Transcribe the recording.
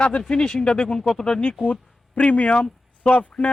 কাজের ফিনিশিংটা দেখুন কতটা নিখুঁত, প্রিমিয়াম, সফটনেস।